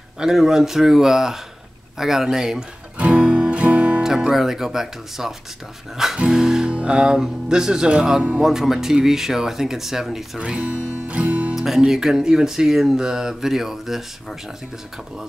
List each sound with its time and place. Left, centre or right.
0.2 s speech: centre
3.0 s music: right
4.0 s speech: centre
10.4 s music: centre
11.5 s speech: centre